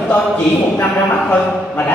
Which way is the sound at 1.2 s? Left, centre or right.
Left.